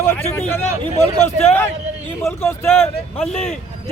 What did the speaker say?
వచ్చింది. ఈ మొలకొస్తే మళ్ళీ.